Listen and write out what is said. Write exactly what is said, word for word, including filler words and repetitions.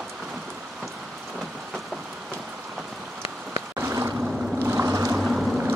(no speech)